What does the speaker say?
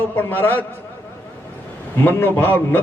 પણ મહારાજ મનનો ભાવ.